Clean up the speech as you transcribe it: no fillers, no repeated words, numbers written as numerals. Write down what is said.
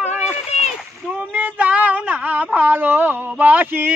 তুমি যাও না ভালোবাসি।